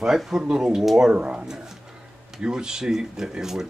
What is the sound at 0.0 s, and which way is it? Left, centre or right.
Speech, centre.